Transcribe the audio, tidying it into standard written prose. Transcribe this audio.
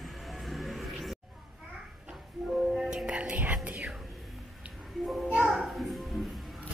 Kita lihat yuk.